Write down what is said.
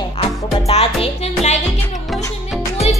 आपको बता दें, फिल्म लाइगर के प्रमोशन में कोई